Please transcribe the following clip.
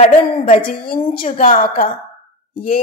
కడున్ భజించుగాక.